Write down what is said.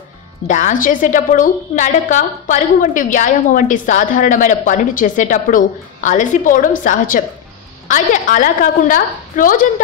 Dance చేసేటప్పుడు, నడక, పరుగు వంటి వ్యాయామం వంటి సాధారణమైన పనులు చేసేటప్పుడు అలసిపోవడం సహజం. అయితే అలా కాకుండా రోజంతా